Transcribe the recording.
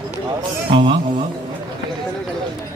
Over.